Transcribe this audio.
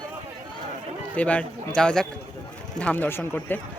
তো এবার যাওয়া যাক ধাম দর্শন করতে।